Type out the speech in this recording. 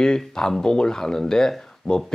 반복을 하는데 뭐.